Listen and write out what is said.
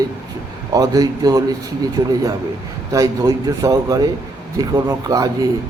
অধৈর্য হলে ছিঁড়ে চলে যাবে। তাই ধৈর্য সহকারে যে কোনো কাজে।